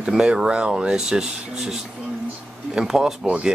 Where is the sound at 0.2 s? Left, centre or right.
Centre.